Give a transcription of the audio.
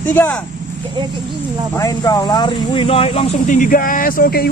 Tiga. Kayak gini lah, Bang. Main kau, lari. Wih, naik langsung tinggi guys. Oke.